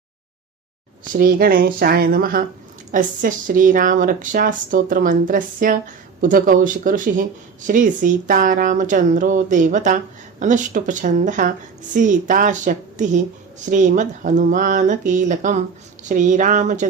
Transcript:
श्रीगणेशाय नमः. अस्य श्रीरामरक्षास्तोत्रमन्त्रस्य बुधकौशिकऋषिः, श्रीसीतारामचन्द्रो देवता, अनुष्टुप्छन्दः, सीताशक्तिः, श्रीमद्हनुमानकीलकं, श्रीरामचन्द्र.